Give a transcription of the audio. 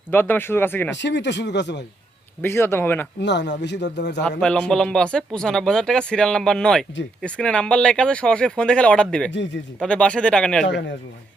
দরদামের সুযোগ আছে কিনা? সীমিত সুযোগ আছে ভাই। বেশি দরদাম হবে না? না না, বেশি দরদামের জায়গা হাত পায়ে লম্বা লম্বা আছে। 95,000 টাকা, সিরিয়াল নাম্বার 9। জি। স্ক্রিনে নাম্বার লেখা আছে, সরাসরি ফোন দেখালে অর্ডার দিবে। জি জি জি। তাদের বাসায় দিয়ে টাকা নিয়ে আসবে। টাকা নিয়ে আসবো ভাই।